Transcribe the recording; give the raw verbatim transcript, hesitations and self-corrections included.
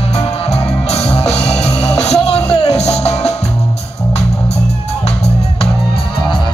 Come on, bass.